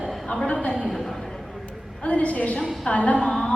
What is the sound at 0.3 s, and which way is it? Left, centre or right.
Speech, left.